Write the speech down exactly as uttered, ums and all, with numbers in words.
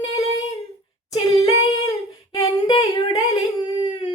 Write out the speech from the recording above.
നിലയിൽ ചില്ലയിൽ എന്റെ ഉടലിൻ.